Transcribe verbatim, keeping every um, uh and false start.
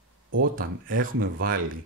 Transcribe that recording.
Όταν έχουμε βάλει.